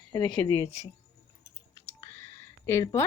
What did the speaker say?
রেখে দিয়েছি। এরপর।